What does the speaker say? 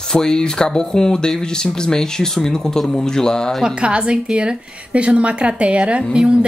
Acabou com o David simplesmente sumindo com todo mundo de lá. Com a casa inteira, deixando uma cratera e um